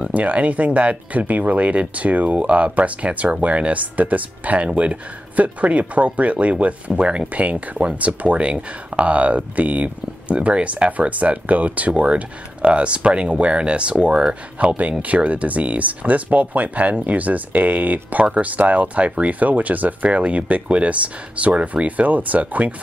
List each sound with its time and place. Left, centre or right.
0.1 s speech: right
4.6 s speech: right
5.3 s speech: right
7.3 s speech: right